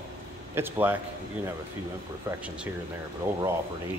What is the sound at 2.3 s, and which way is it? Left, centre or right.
A man's voice, centre.